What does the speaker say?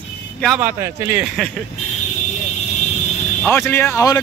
क्या बात है। चलिए आओ, चलिए आओ।